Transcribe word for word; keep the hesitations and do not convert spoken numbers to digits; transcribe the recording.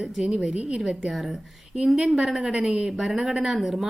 ജനുവരി ഇരുപത്തിയാറ്. ഇന്ത്യൻ ഭരണഘടനയെ ഭരണഘടനാ നിർമ്മാ.